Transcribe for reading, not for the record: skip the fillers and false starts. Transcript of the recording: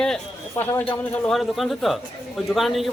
পাশাপাশি আমাদের সব লোহারের দোকান আছে তো, ওই দোকানে নিয়ে গিয়ে।